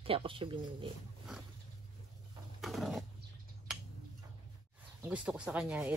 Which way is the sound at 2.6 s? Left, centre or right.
Centre.